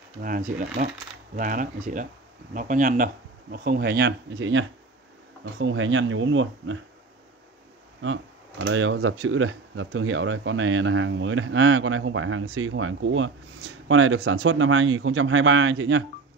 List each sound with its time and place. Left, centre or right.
0.2 s speech: right
8.0 s speech: right